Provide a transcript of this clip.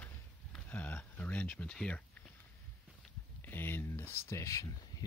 Arrangement here in the station.